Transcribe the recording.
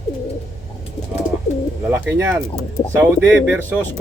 Oh, lalaki niyan. Saudi versus